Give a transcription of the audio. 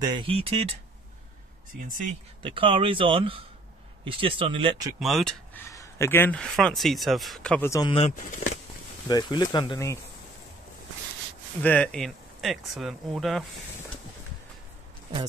They're heated. As you can see, the car is on. It's just on electric mode. Again, front seats have covers on them, but if we look underneath, they're in excellent order. As